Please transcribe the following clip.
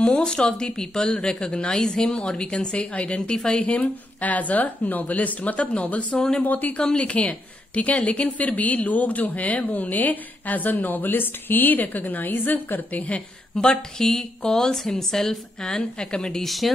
Most of the people recognize him और we can say identify him as a novelist. मतलब novels तो उन्होंने बहुत ही कम लिखे हैं, ठीक है, लेकिन फिर भी लोग जो हैं वो उन्हें as a novelist he recognise करते हैं। But he calls himself an academician.